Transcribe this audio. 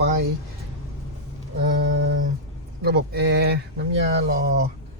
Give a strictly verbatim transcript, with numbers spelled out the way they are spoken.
ฟ เอ่อ ระบบแอร์น้ำยาหล่อ